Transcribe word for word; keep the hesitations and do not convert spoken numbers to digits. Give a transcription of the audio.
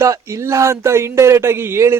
ಇಲ್ಲ ಅಂತ ಇಂಡೈರೆಕ್ಟ್ ಆಗಿ ಹೇಳಿ.